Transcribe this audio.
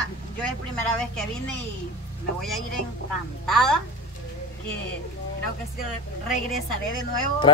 Yo es primera vez que vine y me voy a ir encantada, que creo que sí regresaré de nuevo.